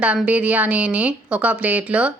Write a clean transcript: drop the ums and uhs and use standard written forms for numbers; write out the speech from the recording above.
దమ్ బిర్యానీని ఒక ప్లేట్లో.